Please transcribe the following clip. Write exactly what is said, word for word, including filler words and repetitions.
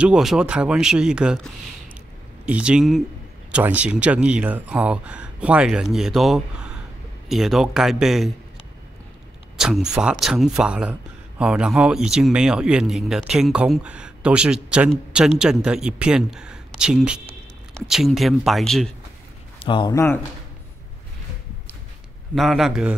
如果说台湾是一个已经转型正义了，哦，坏人也都也都该被惩罚惩罚了，哦，然后已经没有怨灵了，天空都是真真正的一片青天青天白日，哦，那那那个。